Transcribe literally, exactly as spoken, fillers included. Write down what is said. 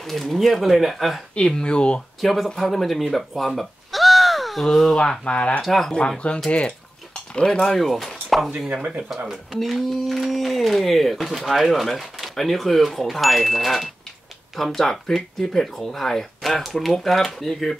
เห็นเงียบกันเลยเนี่ยอ่ะ อิ่มอยู่ เคี้ยวไปสักพักนี่มันจะมีแบบความแบบ เออว่ะมาแล้ว ใช่ ความเครื่องเทศ เอ้ยได้อยู่ ความจริงยังไม่เผ็ดสักอันเลย นี่คนสุดท้ายดีกว่าไหมอันนี้คือของไทยนะฮะทำจากพริกที่เผ็ดของไทยอ่ะคุณมุกครับนี่คือ